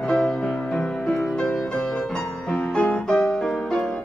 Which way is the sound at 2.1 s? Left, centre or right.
Centre.